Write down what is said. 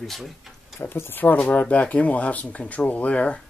Obviously. If I put the throttle rod back in, we'll have some control there.